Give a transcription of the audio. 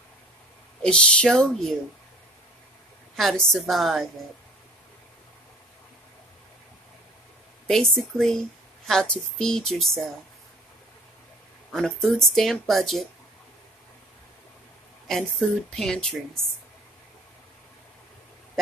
is show you how to survive it. Basically, how to feed yourself on a food stamp budget and food pantries.